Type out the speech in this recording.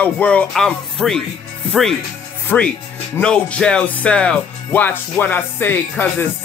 World, I'm free, free, free. No jail cell. Watch what I say, cause it's